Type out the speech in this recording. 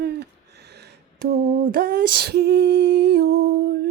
또다시 올.